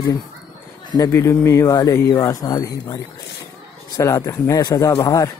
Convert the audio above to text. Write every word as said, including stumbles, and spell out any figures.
नबी उम्मी वालेहि व असहाबिही बारिक सलात। मैं सदाबहार।